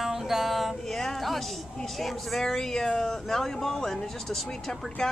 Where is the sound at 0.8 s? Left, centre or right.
Centre.